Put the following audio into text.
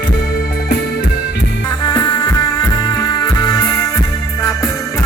กลับคืน